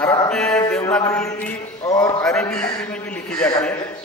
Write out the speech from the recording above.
भारत में देवनागरी लिपि और अरबी लिपि में भी लिखी जाती है।